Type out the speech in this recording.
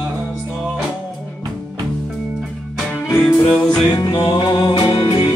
Prazno in prevzet novi.